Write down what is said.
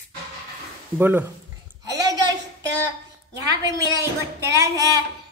बोलो। हेलो दोस्तों, यहाँ पे मेरा एक चैनल है।